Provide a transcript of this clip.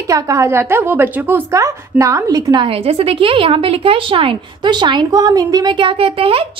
क्या कहा जाता है वो बच्चों को उसका नाम लिखना है। जैसे देखिए यहाँ पे लिखा है शाइन, तो शाइन को हम हिंदी में क्या कहते हैं?